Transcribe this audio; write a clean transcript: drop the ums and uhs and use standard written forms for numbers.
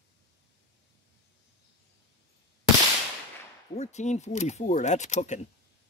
1444, that's cooking.